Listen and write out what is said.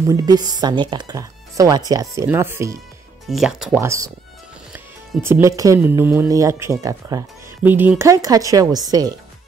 Mu no bɛsane kakra sɛ wate aseɛ, na afei yɛatoa so. Nti mɛka nunum na yɛatwɛn kakra. Medi nkan ka kyerɛ wo sɛ.